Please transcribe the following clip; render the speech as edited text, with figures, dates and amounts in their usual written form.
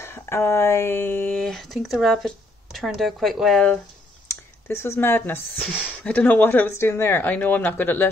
I think the rabbit turned out quite well. This was madness. I don't know what I was doing there. I know I'm not good at